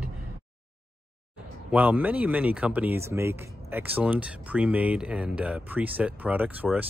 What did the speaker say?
While many, many companies make excellent pre-made and preset products for us.